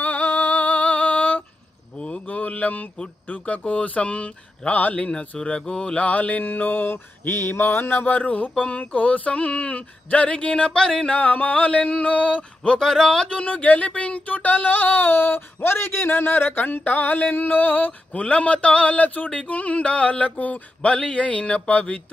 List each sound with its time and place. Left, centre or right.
0.0 s music: left
2.0 s mantra: left
3.3 s speech: left
6.0 s speech: left
11.1 s speech: left
12.8 s speech: centre; by 22.0 s left